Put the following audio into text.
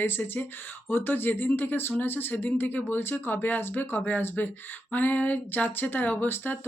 এসেছে। ও তো যেদিন থেকে শুনেছে সেদিন থেকে বলছে কবে আসবে কবে আসবে, মানে যাচ্ছে তাই অবস্থা।